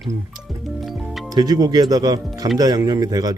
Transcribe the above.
돼지고기에다가 감자 양념이 돼가지고.